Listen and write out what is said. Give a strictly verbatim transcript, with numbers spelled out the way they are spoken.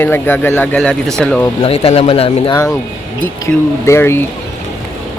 Naggagala-gala dito sa loob, nakita naman namin ang D Q Dairy.